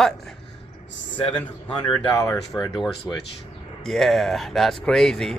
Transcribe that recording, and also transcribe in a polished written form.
What? $700 for a door switch. Yeah, that's crazy.